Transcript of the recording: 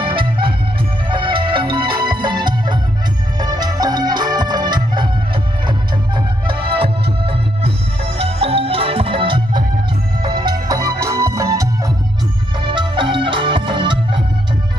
(no speech)